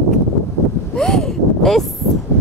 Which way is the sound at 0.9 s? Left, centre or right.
Centre.